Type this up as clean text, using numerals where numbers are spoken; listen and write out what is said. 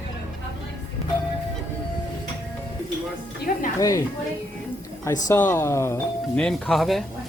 Hey, I saw name kahve.